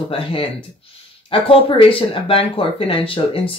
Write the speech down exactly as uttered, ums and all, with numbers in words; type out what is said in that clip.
Of a hand. A corporation, a bank or financial institution.